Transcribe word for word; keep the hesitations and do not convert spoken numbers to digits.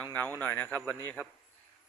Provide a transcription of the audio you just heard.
เหงาๆหน่อยนะครับ วันนี้ครับ